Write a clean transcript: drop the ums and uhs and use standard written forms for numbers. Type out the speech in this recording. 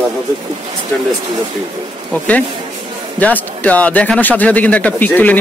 হবে, খুব standard standard print. ওকে, just দেখানোর সাথে সাথে কিন্তু একটা পিক তুলে।